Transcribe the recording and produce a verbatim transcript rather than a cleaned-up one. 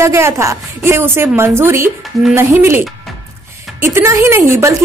गया था, इसे उसे मंजूरी नहीं मिली। इतना ही नहीं बल्कि।